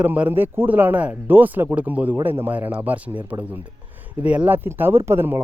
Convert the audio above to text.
மருந்தே கூடுதலான டோஸில் கொடுக்கும்போது கூட இந்த மாதிரியான அபார்ஷன் ஏற்படுவது உண்டு. இது எல்லாத்தையும் தவிர்ப்பதன் மூலம்.